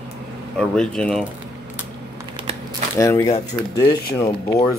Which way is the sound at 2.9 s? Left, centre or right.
Centre.